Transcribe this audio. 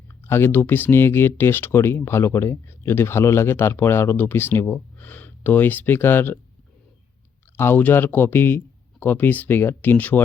আগে দু পিস নিয়ে গিয়ে টেস্ট করি ভালো করে, যদি ভালো লাগে তারপরে আরও দু পিস নিব। তো স্পিকার আউজার copy speaker 300 watt.